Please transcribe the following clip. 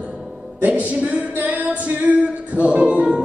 Then she moved down to the coast.